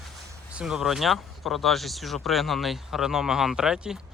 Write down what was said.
Всім доброго дня. В продажі свіжопригнаний Renault Megane 3.